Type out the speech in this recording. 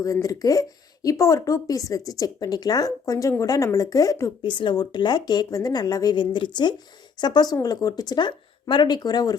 வந்திருக்கு. இப்போ ஒரு 2 பீஸ் வச்சு செக் பண்ணிக்கலாம். கொஞ்சம் கூட நம்மளுக்கு 2 பீஸில் ஒட்டலை. கேக் வந்து நல்லாவே வெந்துருச்சு. சப்போஸ் உங்களுக்கு ஒட்டுச்சுன்னா மறுபடியும் கூட ஒரு